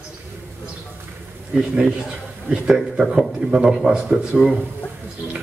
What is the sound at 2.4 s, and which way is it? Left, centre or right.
A man's voice, centre.